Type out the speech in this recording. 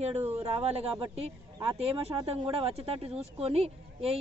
రావాలి కాబట్టి ఆ తేమ శాతం కూడా వచ్చేటట్టు చూసుకొని.